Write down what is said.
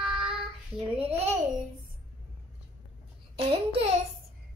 Here it is. And this.